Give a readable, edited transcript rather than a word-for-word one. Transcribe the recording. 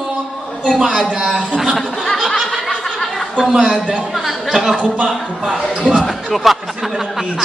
Umada. Umada. Tsaka kupa, kupa, kupa. Kupa. Kasi walang H.